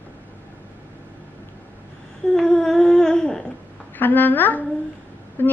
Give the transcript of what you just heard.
바나나?